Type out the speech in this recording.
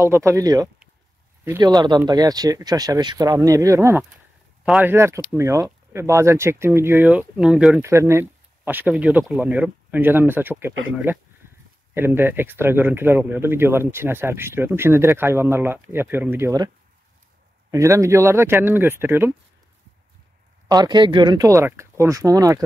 Aldatabiliyor. Videolardan da gerçi 3 aşağı 5 yukarı anlayabiliyorum ama tarihler tutmuyor. Bazen çektiğim videonun görüntülerini başka videoda kullanıyorum. Önceden mesela çok yapıyordum öyle. Elimde ekstra görüntüler oluyordu. Videoların içine serpiştiriyordum. Şimdi direkt hayvanlarla yapıyorum videoları. Önceden videolarda kendimi gösteriyordum. Arkaya görüntü olarak konuşmamın arkasına.